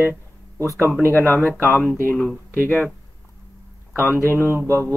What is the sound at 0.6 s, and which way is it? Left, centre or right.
Speech, right.